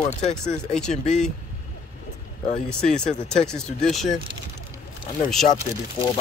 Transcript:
In Texas, H-E-B. You can see it says the Texas tradition. I never shopped there before, but